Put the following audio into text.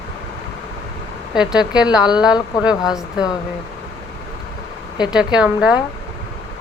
এটাকে লাল লাল করে ভাজতে হবে। এটাকে আমরা।